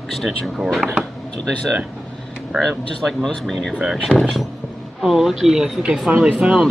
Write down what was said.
extension cord. That's what they say. Right, just like most manufacturers. Oh, looky, I think I finally found